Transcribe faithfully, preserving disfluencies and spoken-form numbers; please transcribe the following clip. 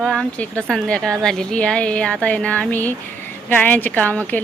आमच्या इकडं संध्याकाळ झालेली आहे. आता आहे ना आम्ही गायांची कामं केली.